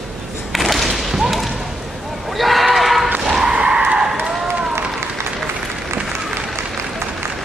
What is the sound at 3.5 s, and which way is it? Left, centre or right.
Skidding, centre.